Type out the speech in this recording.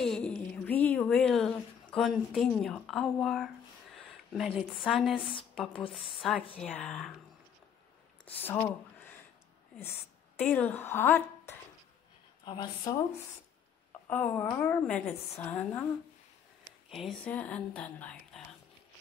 We will continue our Melitzanoss Papoutsakia. So, it's still hot. Our sauce, our melitzana, Käse, and then like that.